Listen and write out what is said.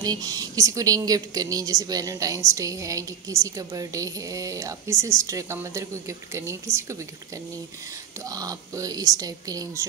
किसी को ring gift करनी है, जैसे वैलेंटाइंस डे है या किसी का बर्थडे है, आपकी सिस्टर का, मदर को गिफ्ट करनी है, किसी को भी गिफ्ट करनी है, तो आप इस टाइप की रिंग्स।